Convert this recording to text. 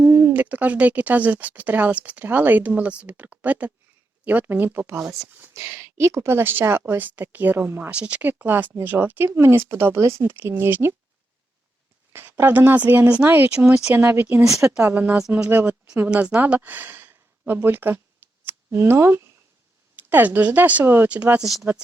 Як то кажуть, деякий час спостерігала, спостерігала і думала собі прикупити. І от мені попалася. І купила ще ось такі ромашечки, класні жовті. Мені сподобалися, вони такі ніжні. Правда, назви я не знаю, чомусь я навіть і не спитала назву, можливо, вона знала, бабулька. Ну, теж дуже дешево, чи 20, чи 20.